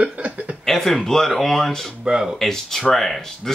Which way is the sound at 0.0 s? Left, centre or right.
Right.